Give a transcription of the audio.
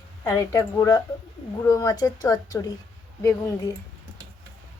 আর এটা গুঁড়ো মাছের চচ্চড়ি বেগুন দিয়ে।